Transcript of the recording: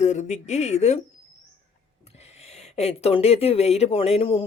ധൃതിക്ക് ഇത് തൊണ്ടിയെത്തി വെയിൽ പോണതിന് മുമ്പ്.